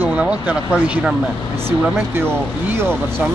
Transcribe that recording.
Una volta era qua vicino a me e sicuramente io personalmente.